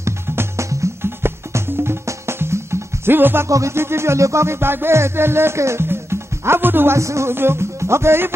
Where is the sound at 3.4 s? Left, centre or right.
Right.